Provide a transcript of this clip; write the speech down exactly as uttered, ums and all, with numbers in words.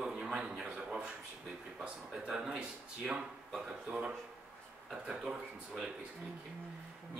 Внимание не разорвавшимся боеприпасам. Это одна из тем, по которых, от которых танцевали поисковики. Mm-hmm.